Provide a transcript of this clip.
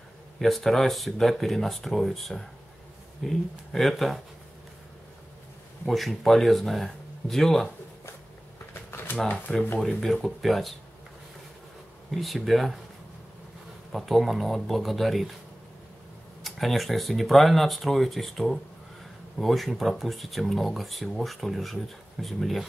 Я стараюсь всегда перенастроиться. И это очень полезное дело на приборе Беркут 5. И себя потом оно отблагодарит. Конечно, если неправильно отстроитесь, то вы очень пропустите много всего, что лежит в земле.